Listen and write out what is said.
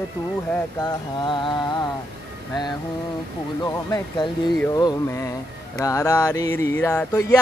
तू है कहाँ, मैं हूँ फूलों में कलियों में, रा रा री री रा। तो ये।